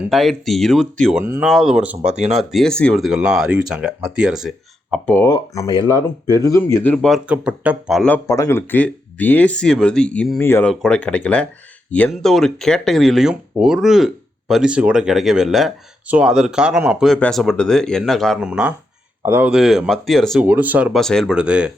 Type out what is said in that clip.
2021வது வருஷம் பார்த்தீங்கன்னா தேசிய விருதுகள்லாம் அறிவித்தாங்க மத்திய அரசு. அப்போது நம்ம எல்லாரும் பெரிதும் எதிர்பார்க்கப்பட்ட பல படங்களுக்கு தேசிய விருது இம்மி அளவு கூட கிடைக்கல. எந்த ஒரு கேட்டகரியிலையும் ஒரு பரிசு கூட கிடைக்கவே இல்லை. ஸோ அதற்கு காரணம் அப்போவே பேசப்பட்டது. என்ன காரணம்னா, அதாவது மத்திய அரசு ஒரு சார்பாக செயல்படுது.